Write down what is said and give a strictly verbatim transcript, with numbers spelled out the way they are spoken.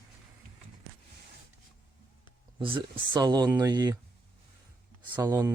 З салонної салонної.